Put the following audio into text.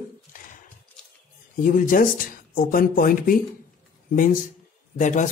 You will just open point B, means that was